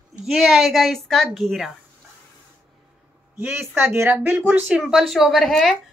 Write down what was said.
ये आएगा इसका घेरा, ये इसका घेरा बिल्कुल सिंपल सोबर है।